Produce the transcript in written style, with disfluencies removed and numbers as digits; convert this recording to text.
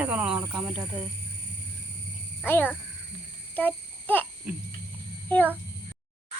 നടക്കാൻ പറ്റാത്തത്? അയ്യോ തൊട്ട് അയ്യോ.